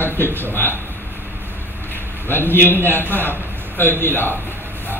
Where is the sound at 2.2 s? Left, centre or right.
Left.